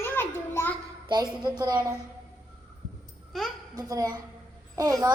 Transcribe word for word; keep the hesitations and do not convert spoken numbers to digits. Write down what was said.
പറ്റൂല. ഗൈസ്, ഇത് എത്രയാണ്? ഇതെത്രയാ? ഏ.